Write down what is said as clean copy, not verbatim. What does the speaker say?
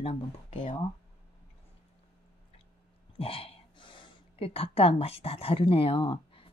한번 볼게요. 네, 각각 맛이 다 다르네요.